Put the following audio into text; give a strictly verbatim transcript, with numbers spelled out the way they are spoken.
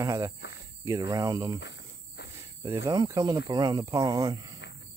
How to get around them. But if I'm coming up around the pond,